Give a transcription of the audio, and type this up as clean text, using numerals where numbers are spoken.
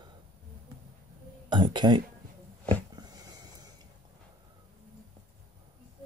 Okay.